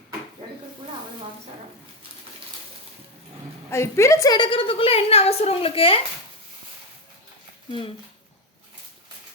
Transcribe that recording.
எடுக்கிறதுக்குள்ள அவ்வளோ அவசரம். அது பிரித்து எடுக்கிறதுக்குள்ள என்ன அவசரம் உங்களுக்கு? ம்.